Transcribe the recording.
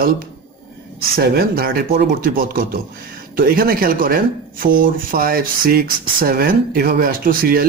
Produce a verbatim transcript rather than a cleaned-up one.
Seven, ধারাটির পরবর্তী পদ কত? তো এখানে খেয়াল করেন four five six seven এভাবে আসলো সিরিয়াল।